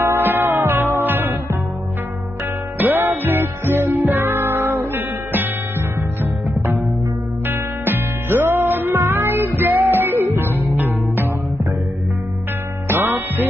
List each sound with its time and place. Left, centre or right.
0.0 s music: right
2.8 s music: right
7.4 s music: right
12.8 s music: right